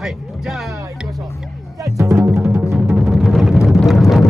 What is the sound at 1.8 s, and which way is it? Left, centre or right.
Speech, right.